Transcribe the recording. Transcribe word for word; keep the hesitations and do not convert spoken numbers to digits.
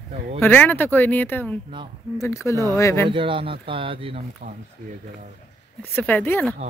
रहना तो कोई नहीं है तो ना। बिल्कुल होए। वो जड़ा ना ताया जी ना मकान सी है जड़ा। सफेदी है ना।